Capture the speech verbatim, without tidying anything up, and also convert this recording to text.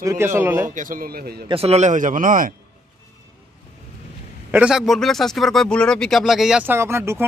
কেছত ল'লে? কেছত ল'লে হৈ যাব। কেছত ল'লে হৈ যাব নহয়। এইটো চাওক, বহুতবিলাক ছাবস্ক্ৰাইবাৰ কয় বুলেৰো পিক আপ লাগে। ইয়াত চাওক আপোনাৰ দুখন।